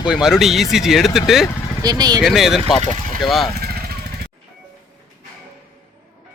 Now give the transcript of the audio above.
போய் மறுபடியும் இசிஜி எடுத்துட்டு என்ன என்ன ஏதுன்னு பார்ப்போம். ஓகேவா?